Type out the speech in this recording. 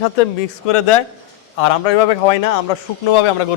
সাথে মিক্স করে দেয়। আর আমরা এইভাবে খাওয়াই না, আমরা শুকনোভাবে আমরা।